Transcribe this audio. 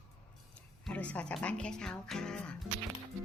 อรุณสวัสดิ์จากบ้านแค่เช้าค่ะ